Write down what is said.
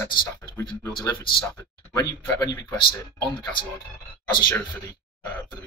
To Stafford. We'll deliver it to Stafford. When you request it on the catalogue, as I showed for the